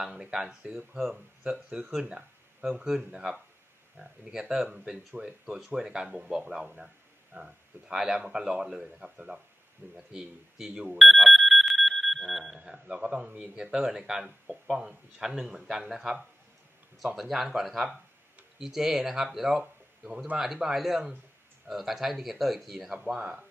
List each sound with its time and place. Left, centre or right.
0.0 s a man's voice: centre
1.4 s a man's voice: centre
5.2 s speech: right
5.8 s a man's voice: centre
11.0 s alarm: centre
12.5 s a man's voice: centre
13.7 s a man's voice: centre
19.5 s a sound: centre
20.3 s a man's voice: centre
22.8 s a man's voice: centre